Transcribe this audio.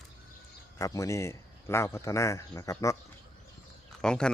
ครับ มื้อนี้ลาวพัฒนานะครับเนาะ ของท่าน